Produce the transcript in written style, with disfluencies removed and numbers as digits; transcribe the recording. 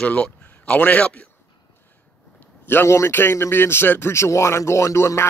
Lord. I want to help you. Young woman came to me and said, Preacher Juan, I'm going to a